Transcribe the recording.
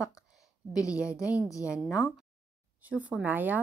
باليدين ديالنا. شوفوا معايا.